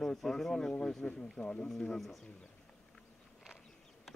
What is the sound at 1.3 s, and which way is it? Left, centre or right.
Speech, left.